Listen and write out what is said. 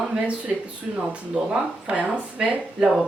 Ve sürekli suyun altında olan fayans ve lavabo.